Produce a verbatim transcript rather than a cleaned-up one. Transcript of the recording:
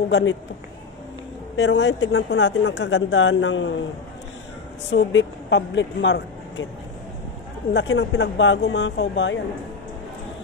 Ganito. Pero ngayon tignan po natin ang kagandahan ng Subic Public Market. Laki ng pinagbago, mga kaubayan.